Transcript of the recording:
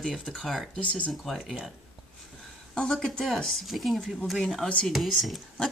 Of the cart. This isn't quite it. Oh, look at this. Speaking of people being OCDC, look.